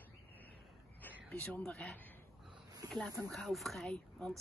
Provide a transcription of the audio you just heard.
Bijzonder, hè? Ik laat hem gauw vrij, want